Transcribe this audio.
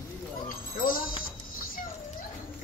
क्या बोला?